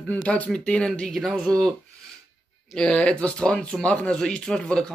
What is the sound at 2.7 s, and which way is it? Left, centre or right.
Speech, centre.